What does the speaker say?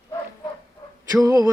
Чого